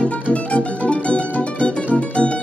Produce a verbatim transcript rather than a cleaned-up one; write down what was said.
(no speech)